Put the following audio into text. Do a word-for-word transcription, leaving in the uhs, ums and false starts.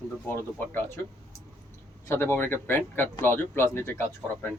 সুন্দর বড় দোপাট্টা আছে, সাথে পাবেন একটা প্যান্ট কাট প্লাজো, প্লাস নিচে কাজ করা প্যান্ট।